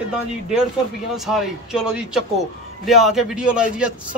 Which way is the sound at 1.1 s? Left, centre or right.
Centre.